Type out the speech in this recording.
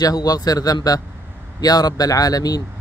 واغفر ذنبه يا رب العالمين.